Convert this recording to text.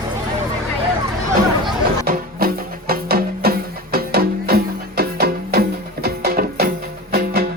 (no speech)